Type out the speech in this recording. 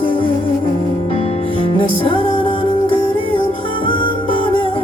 내 살아나는 그리움 한 번에.